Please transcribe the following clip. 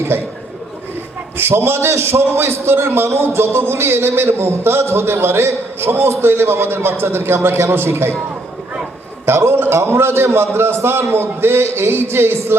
শিখাই? সমাজের সর্বস্তরের মানুষ যতগুলি এলেমের মোহতাজ হতে পারে, সমস্ত এলেম আমাদের বাচ্চাদেরকে আমরা কেন শিখাই? কারণ আমরা যে মাদ্রাসার মধ্যে এই যে ইসলাম।